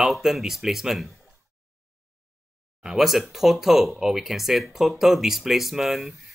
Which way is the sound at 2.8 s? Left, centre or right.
Centre.